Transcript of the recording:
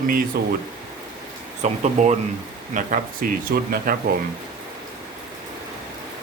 มีสูตร 2 ตัวบนนะครับ4ชุดนะครับผม